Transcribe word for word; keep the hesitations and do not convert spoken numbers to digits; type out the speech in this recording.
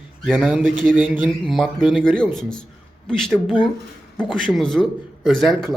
Yanağındaki rengin matlığını görüyor musunuz? Bu işte bu bu kuşumuzu özel kılan.